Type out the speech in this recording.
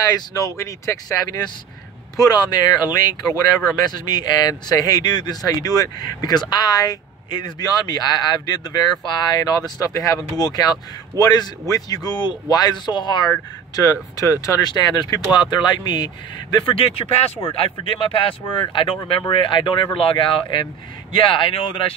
Guys know any tech savviness, put on there a link or whatever, or message me and say, hey dude, this is how you do it, because it is beyond me. I've did the verify and all the stuff they have on Google account. What is with you, Google? Why is it so hard to understand? There's people out there like me that forget your password. I forget my password. I don't remember it. I don't ever log out. And yeah, I know that I should.